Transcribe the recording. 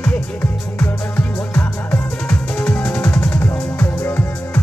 청년을 키워라.